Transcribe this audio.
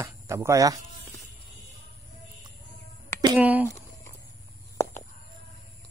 Kita buka ya. Ping.